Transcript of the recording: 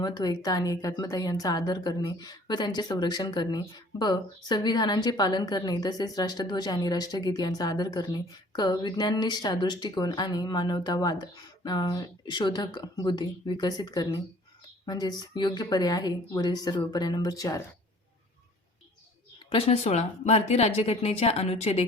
सार्वभौमत्व, एकता आणि एकात्मता यांचा आदर करणे व त्यांचे संरक्षण करणे. ब. संविधानाचे पालन करणे तसेच राष्ट्रध्वज आणि राष्ट्रगीत यांचा आदर करणे. क. विज्ञाननिष्ठ दृष्टिकोन आणि मानवतावाद शोधक बुद्धी विकसित करणे. म्हणजेच योग्य पर्याय आहे वरील सर्व, पर्याय नंबर 4. प्रश्न 16. भारतीय राज्यघटनेच्या अनुच्छेद.